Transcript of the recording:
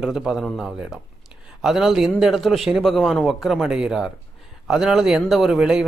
11வது இடம். அதனால இந்த இடத்துல சனி பகவான் வக்கரம் அடைகிறார். அதனால எந்த ஒரு விளைவு.